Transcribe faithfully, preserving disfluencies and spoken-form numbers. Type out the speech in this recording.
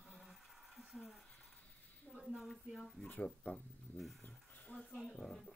It's alright. But now with the alcohol. You to a bum. Let's land it.